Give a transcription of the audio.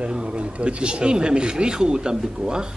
ב-90 הם הכריחו אותם בכוח.